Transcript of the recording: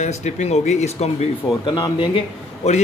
Striping होगी, इसको हम बिफोर का नाम देंगे। और ये।